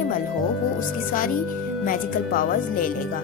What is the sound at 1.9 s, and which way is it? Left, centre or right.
Speech, left.